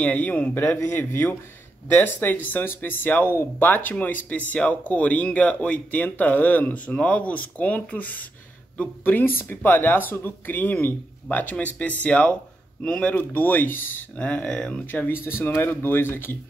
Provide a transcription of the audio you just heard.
Aí um breve review desta edição especial, o Batman Especial Coringa 80 anos, novos contos do Príncipe Palhaço do Crime, Batman Especial número 2, né? Eu não tinha visto esse número 2 aqui.